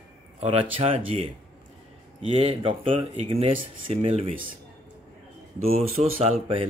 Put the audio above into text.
और अच्छा जिए। ये डॉक्टर इग्नेस सेमेल्विस 200 साल पहले।